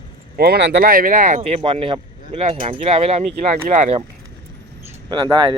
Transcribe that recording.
ว่ามันอันตรายเวลาเตะบอลนี่ครับเวลาสนามกีฬาเวลามีกีฬาเนี่ยครับ มันอันตราย